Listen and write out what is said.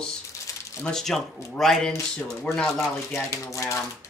And let's jump right into it. We're not lollygagging around.